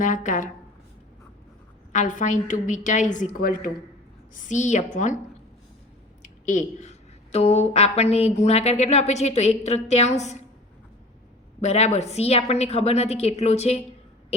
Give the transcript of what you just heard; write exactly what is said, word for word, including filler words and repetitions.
ગુણાકાર alpha into beta is equal to C upon A. તો આપણને ગુણાકાર કેટલો આપે છે? તો એક તૃતીયાંશ બરાબર સી આપણને ખબર નથી કેટલો છે.